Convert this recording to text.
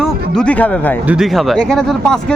দুধই খাবে ভাই। দুধই খাবে। এখানে যদি 5 কেজি।